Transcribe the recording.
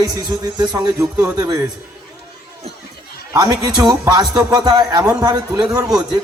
এই শিশুতীর্থের সঙ্গে যুক্ত হতে পেরেছি। আমি কিছু বাস্তব কথা এমনভাবে তুলে ধরবো যে।